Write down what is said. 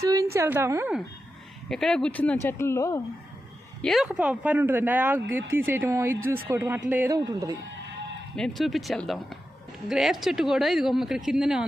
చూపించి వెళ్దాము. ఇక్కడే కూర్చుందాం చెట్లలో. ఏదో ఒక పని ఉంటుందండి, తీసేయటము, ఇది చూసుకోవటం, అట్లా ఏదో ఒకటి ఉంటుంది. నేను చూపించి వెళ్దాం. గ్రేప్స్ చెట్టు కూడా ఇదిగో ఇక్కడ కిందనే.